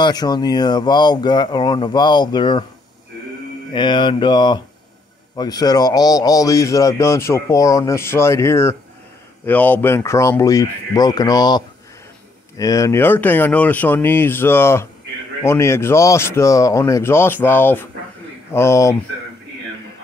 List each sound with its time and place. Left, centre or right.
0.0 s a man's voice: centre
3.7 s mantra: centre
5.3 s a man's voice: centre